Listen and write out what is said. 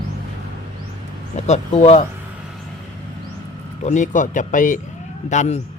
แล้วก็ตัวนี้ก็จะไปดัน